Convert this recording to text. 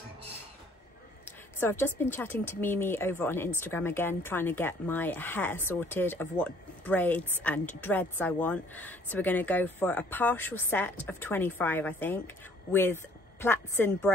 So I've just been chatting to Mimi over on Instagram again, trying to get my hair sorted of what braids and dreads I want. So we're going to go for a partial set of 25, I think, with plaits and